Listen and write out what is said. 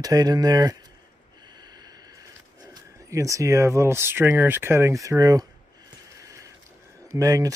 In there. You can see I have little stringers cutting through. Magnetite.